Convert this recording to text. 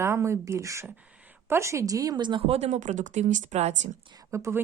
Більше. В першій дії ми знаходимо продуктивність праці. Ми повинні